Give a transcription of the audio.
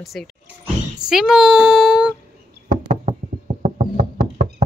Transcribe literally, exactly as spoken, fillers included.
ସେଇଠି। ସିମୁ।